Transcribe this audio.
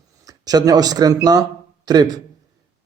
Przednia oś skrętna, tryb.